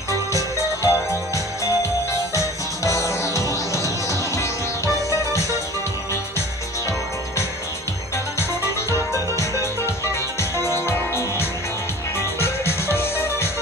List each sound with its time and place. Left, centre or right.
0.8 s music: left
8.9 s music: left